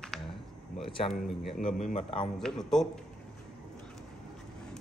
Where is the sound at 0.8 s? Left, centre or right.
Centre.